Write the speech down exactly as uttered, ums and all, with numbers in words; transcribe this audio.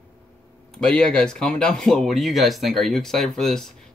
But yeah, guys, comment down below. What do you guys think? Are you excited for this?